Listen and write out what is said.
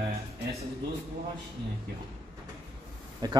Essas duas borrachinhas aqui, ó. É.